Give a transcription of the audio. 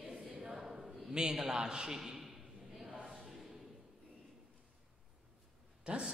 မင်္ဂလာရှိ၏။ That's